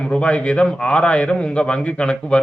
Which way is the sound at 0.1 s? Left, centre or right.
Left.